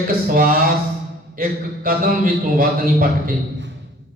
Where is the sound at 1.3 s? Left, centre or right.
Right.